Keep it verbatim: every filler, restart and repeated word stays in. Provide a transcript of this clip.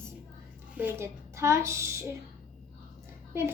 Bir de taş. Ve bir